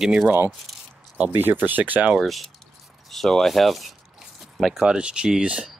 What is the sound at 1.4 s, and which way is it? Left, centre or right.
Speech, right.